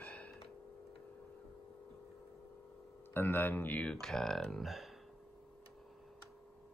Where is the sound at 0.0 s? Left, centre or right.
Left.